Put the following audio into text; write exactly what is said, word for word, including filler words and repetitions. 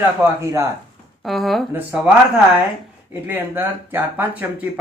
રાખો આખી રાત. અહ. અને સવાર થાય એટલે અંદર ચાર પાંચ ચમચી.